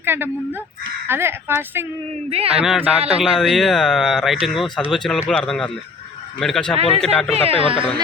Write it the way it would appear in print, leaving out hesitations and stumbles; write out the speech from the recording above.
కంటే ముందు అదే ఫాస్టింగ్. అయినా డాక్టర్ల అది రైటింగ్ చదువు వచ్చిన వాళ్ళకి కూడా అర్థం కాదులే. మెడికల్ షాప్ వాళ్ళకి డాక్టర్ తప్ప ఎవరికి అర్థం కాదు.